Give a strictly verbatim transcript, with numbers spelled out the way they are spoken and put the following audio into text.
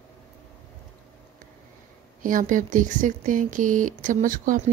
यहाँ पे आप देख सकते हैं कि चम्मच को आपने।